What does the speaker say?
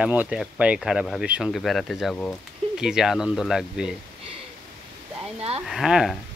এমত এক পায়ে খাড়া ভাবির সঙ্গে বেড়াতে যাব, কি যে আনন্দ লাগবে, তাই না? হ্যাঁ।